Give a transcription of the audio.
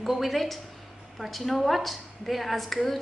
Go with it. But you know what? They are as good.